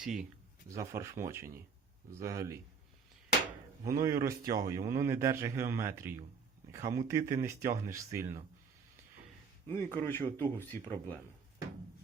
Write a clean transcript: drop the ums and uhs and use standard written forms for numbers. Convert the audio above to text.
Всі зафаршмочені взагалі. Воно і розтягує, воно не держить геометрію. Хамути ти не стягнеш сильно. Ну і, коротше, от того всі проблеми.